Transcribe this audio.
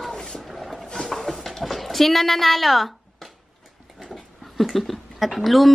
Sino nanalo? At gloomy.